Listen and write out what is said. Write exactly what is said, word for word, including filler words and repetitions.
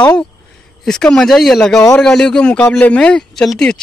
आओ, इसका मज़ा ही अलग है और गाड़ियों के मुकाबले में चलती अच्छी।